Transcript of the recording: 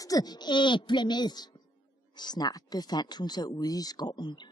Æble med. Snart befandt hun sig ude i skoven.